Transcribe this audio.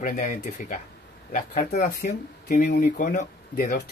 Aprende a identificar. Las cartas de acción tienen un icono de dos.